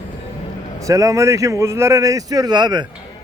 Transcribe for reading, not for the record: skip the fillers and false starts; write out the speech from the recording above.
Selamünaleyküm. Kuzulara ne istiyoruz abi?